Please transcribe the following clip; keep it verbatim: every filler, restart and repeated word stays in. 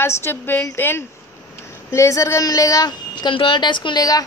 Built in laser gun मिलेगा, controller desk मिलेगा।